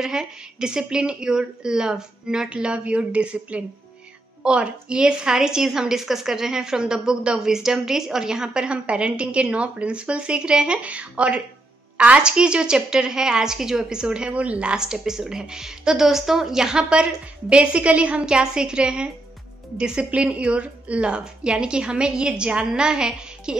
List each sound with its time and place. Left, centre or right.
0.0 s a woman's voice: centre